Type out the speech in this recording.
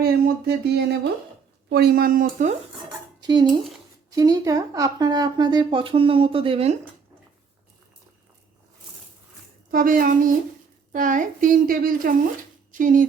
এর মধ্যে দিয়ে নেব পরিমাণ মতো চিনি। চিনিটা আপনারা আপনাদের পছন্দ মতো দেবেন, তবে আমি প্রায় 3 টেবিল চামচ চিনি।